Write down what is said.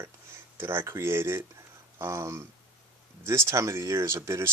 That I created. This time of the year is a bitter.